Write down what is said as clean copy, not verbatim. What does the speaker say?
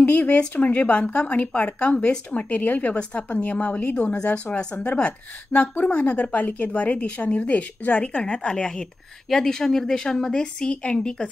D waste म्हणजे बांधकाम आणि पाडकाम वेस्ट मटेरियल व्यवस्थापन नियमावली 2016 संदर्भात नागपूर महानगरपालिकेद्वारे दिशानिर्देश जारी करण्यात आले आहेत. या दिशानिर्देशांमध्ये C&D.